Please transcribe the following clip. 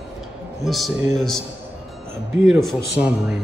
This is a beautiful sunroom.